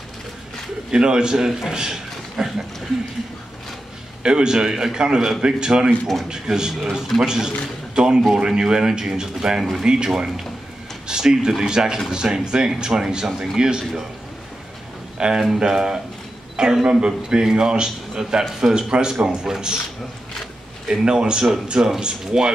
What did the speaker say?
You know, it was a kind of a big turning point, because as much as Don brought a new energy into the band when he joined, Steve did exactly the same thing 20-something years ago. And I remember being asked at that first press conference, in no uncertain terms, why